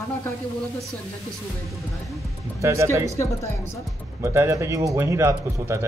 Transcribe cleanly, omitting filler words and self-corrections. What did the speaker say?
खाना खा के बोला था जाके सो गए थे, बताया उसके बताया अनुसार बताया जाता है कि वो वहीं रात को सोता था।